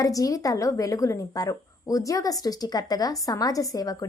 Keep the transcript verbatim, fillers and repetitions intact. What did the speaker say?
వారి జీవితాల్లో వెలుగులు నింపారు. ఉద్యోగ సృష్టికర్తగా, సమాజ సేవకుడు.